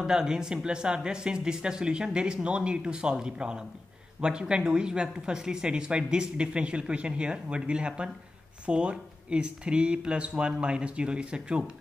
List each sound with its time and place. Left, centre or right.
0.0 s speech: centre